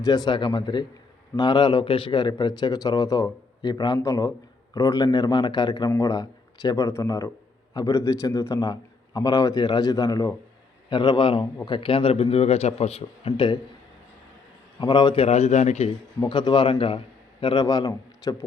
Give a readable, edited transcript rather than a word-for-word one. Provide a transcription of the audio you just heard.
విద్యాశాఖ మంత్రి నారా లోకేష్ గారి ప్రత్యేక చొరవతో ఈ ప్రాంతంలో రోడ్ల నిర్మాణ కార్యక్రమం కూడా చేపడుతున్నారు. అభివృద్ధి చెందుతున్న అమరావతి రాజధానిలో ఎర్రబాలెం ఒక కేంద్ర బిందువుగా చెప్పచ్చు. అంటే అమరావతి రాజధానికి ముఖద్వారంగా ఎర్రబాలెం చెప్పు.